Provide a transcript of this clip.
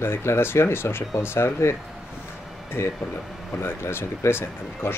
La declaración y son responsables por la declaración que presentan.